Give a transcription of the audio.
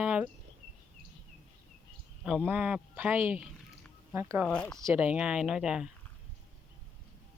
เอามาไพ มันก็จะได้ง่ายเนาะจ้ะ